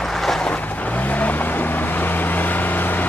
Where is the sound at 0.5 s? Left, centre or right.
Left.